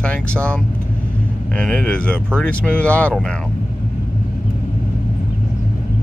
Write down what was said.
Tank some, and it is a pretty smooth idle now.